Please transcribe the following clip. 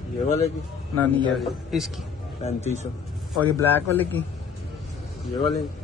ये वाले की? ना, नहीं, ये इसकी। 3500। और ये ब्लैक वाले की? ये वाले?